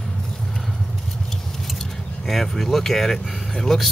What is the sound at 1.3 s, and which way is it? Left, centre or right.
Vehicle, centre.